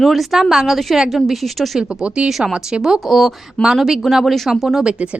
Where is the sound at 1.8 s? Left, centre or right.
Centre.